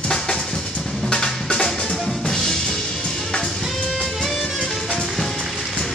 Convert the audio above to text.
(no speech)